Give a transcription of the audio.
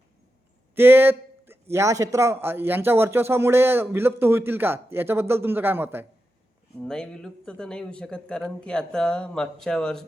ते या यांच्या वर्चस्वामुळे विलुप्त होतील का? याच्याबद्दल तुमचं काय मत आहे? नाही, विलुप्त तर नाही होऊ शकत, कारण की आता मागच्या वर्ष.